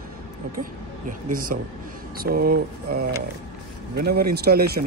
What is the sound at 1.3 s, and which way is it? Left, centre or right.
Speech, right.